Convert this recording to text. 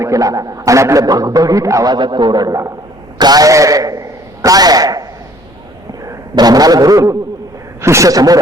केला आणि आपल्या भगभगीत आवाजात तो ओरडला, काय आहे रे? काय आहे? ब्राह्मणाला धरून शिष्य समोर.